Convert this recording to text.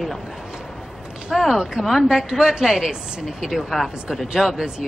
Longer. Well, come on, back to work, ladies. And if you do half as good a job as you